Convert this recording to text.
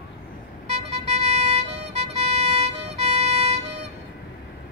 (no speech)